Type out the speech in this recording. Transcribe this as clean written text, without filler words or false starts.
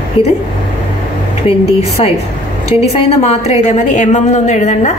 ഇത് 25. 25 എന്ന് മാത്രം എഴുതിയാൽ മതി, mm എന്നൊന്നും എഴുതണ്ട.